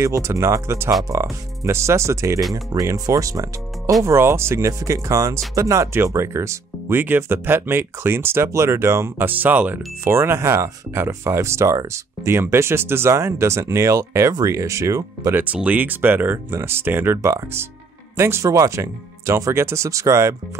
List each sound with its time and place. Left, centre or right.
0.0 s speech: right
4.0 s speech: right
9.4 s speech: right
10.0 s speech: right
15.3 s speech: right
18.4 s speech: right